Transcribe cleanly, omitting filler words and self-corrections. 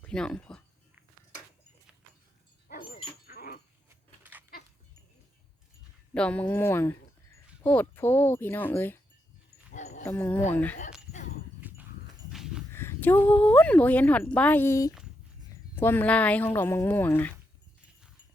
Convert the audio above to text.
พี่น้องพอ ดอกมะม่วง โพดโพพี่น้องเอ้ย ดอกมะม่วงนะ จูนบ่เห็นหอดใบ ความลายของดอกมะม่วงนะ